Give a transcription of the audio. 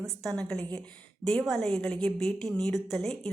ದೇವಸ್ಥಾನಗಳಿಗೆ, ದೇವಾಲಯಗಳಿಗೆ ಭೇಟಿ ನೀಡುತ್ತಲೇ.